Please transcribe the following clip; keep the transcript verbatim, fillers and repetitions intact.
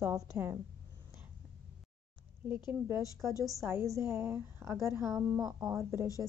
Soft हैं। लेकिन brush का जो साइज़ है, अगर हम और ब्रशेस।